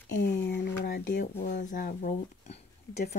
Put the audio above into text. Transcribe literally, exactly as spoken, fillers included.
And what I did was I wrote different